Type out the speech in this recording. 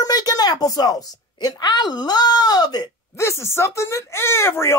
Making applesauce, and I love it. This is something that every